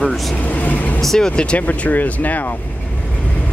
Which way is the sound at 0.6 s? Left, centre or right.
Left.